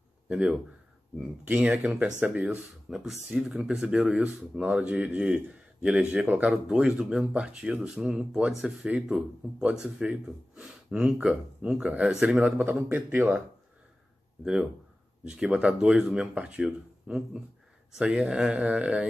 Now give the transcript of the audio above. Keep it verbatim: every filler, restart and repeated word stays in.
Entendeu? Quem é que não percebe isso? Não é possível que não perceberam isso na hora de, de, de eleger. Colocaram dois do mesmo partido. Isso não, não pode ser feito. Não pode ser feito. Nunca, nunca. É, seria melhor ter botado um P T lá. Entendeu? De que botar dois do mesmo partido. Não, isso aí é, é, é